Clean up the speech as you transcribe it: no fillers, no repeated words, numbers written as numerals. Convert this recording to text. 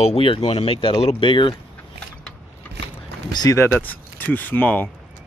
We are going to make that a little bigger. You see that? That's too small.